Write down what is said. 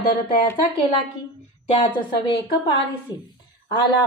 आदर तयाचा केला की त्याच सवे एक पारिसी. आला.